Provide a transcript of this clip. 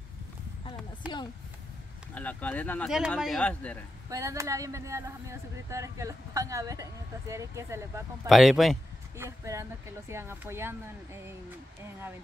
A la nación. A la cadena nacional de Asder. Pues dándole la bienvenida a los amigos suscriptores que los van a ver en esta serie que se les va a compartir. Pues. Y esperando que los sigan apoyando en aventuras.